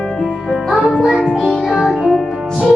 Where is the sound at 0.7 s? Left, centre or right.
Centre.